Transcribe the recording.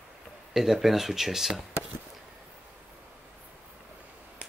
Ed è appena successa.